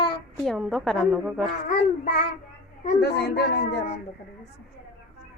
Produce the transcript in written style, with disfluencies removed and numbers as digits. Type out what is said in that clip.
কি অন্ধকার আনো ঘর। অন্ধকার।